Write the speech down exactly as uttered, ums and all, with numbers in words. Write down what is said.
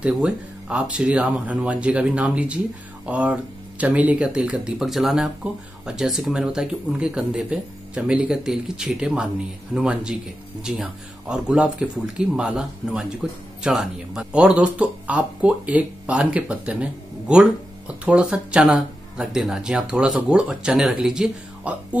हुए आप श्री राम और हनुमान जी का भी नाम लीजिए और चमेली का तेल का दीपक जलाना है आपको। और जैसे कि मैंने बताया कि उनके कंधे पे चमेली के तेल की छींटे मारनी है हनुमान जी के, जी हाँ, और गुलाब के फूल की माला हनुमान जी को चढ़ानी है। और दोस्तों आपको एक पान के पत्ते में गुड़ और थोड़ा सा चना रख देना, जी हाँ, थोड़ा सा गुड़ और चने रख लीजिए और।